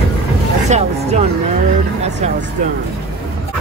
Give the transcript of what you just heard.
That's how it's done, nerd. That's how it's done.